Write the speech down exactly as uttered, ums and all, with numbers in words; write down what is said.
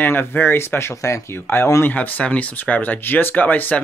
A very special thank you. I only have seventy subscribers. I just got my seventy.